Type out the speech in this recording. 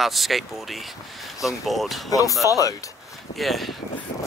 Skateboardy longboard. We got followed. Yeah.